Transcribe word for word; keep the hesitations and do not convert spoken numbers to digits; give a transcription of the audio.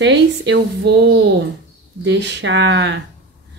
Eu vou deixar.